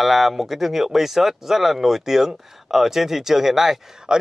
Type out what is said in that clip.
Là một cái thương hiệu Baseus rất là nổi tiếng ở trên thị trường hiện nay.